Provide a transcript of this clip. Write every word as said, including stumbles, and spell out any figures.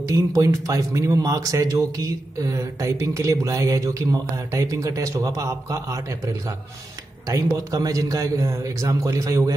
तीन पॉइंट पाँच minimum marks है जो कि टाइपिंग के लिए बुलाया गया है, जो कि टाइपिंग का टेस्ट होगा आपका आठ अप्रैल का। टाइम बहुत कम है जिनका एग्जाम क्वालिफाई हो गया।